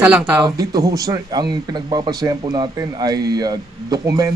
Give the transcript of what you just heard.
Lang tao. Dito ho, sir, ang pinagbabasehan po natin ay dokumento.